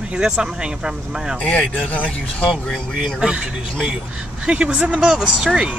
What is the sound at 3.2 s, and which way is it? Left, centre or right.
Speech, centre.